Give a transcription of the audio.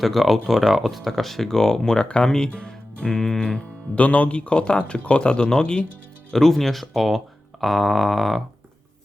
Tego autora, od Takashiego Murakami, Do nogi kota, czy Kota do nogi, również o